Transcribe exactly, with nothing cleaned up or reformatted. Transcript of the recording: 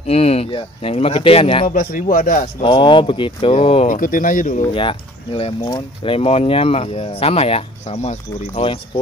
Hmm. Iya. Yang ini mah gedean ya. lima belas ribu ada sebelah Oh, sana. Begitu. Iya. Ikutin aja dulu. Iya. Ini lemon. Lemonnya mah iya. Sama ya? Sama sepuluh ribu. Oh, yang sepuluh.